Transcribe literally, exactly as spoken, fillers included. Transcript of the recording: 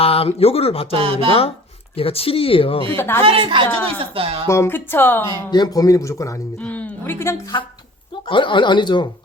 요거를 봤잖아요, 우리가. 얘가 칠이에요. 네, 그러니까 나중에 진짜. 팔을 가지고 있었어요. 범. 그쵸. 네. 얘는 범인이 무조건 아닙니다. 음, 우리 그냥 다 똑같이. 아니, 아니, 아니죠.